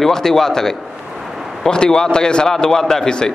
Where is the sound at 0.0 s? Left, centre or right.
Centre.